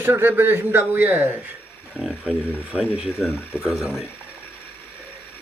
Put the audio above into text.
Że będziesz im dawał jeść. Fajnie, fajnie się ten pokazał.